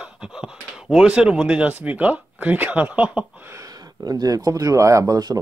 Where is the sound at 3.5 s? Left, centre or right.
Right.